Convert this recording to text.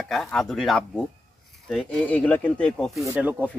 আদুরির আব্বু। তো এগুলো কিন্তু এই কফি, এটা হলো কফি।